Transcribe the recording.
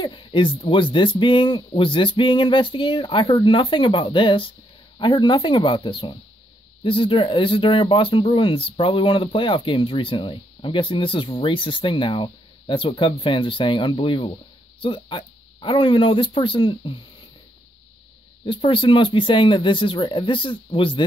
Was this being investigated? I heard nothing about this. I heard nothing about this one. This is during a Boston Bruins, probably one of the playoff games recently. I'm guessing this is racist thing now. That's what Cub fans are saying. Unbelievable. So I don't even know. This person must be saying that was this.